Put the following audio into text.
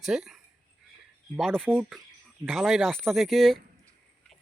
আছে 12 ফুট ঢালাই রাস্তা থেকে।